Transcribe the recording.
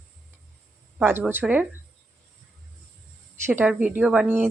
5 বছরের, সেটার ভিডিও বানিয়ে।